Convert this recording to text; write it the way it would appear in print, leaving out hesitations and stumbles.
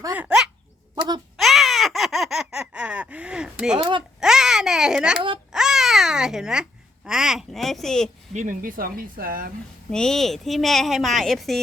ปั๊บ นี่ แน่เห็นไหม เห็นไหมไป FC B1 B2 B3 นี่ที่แม่ให้มา FC.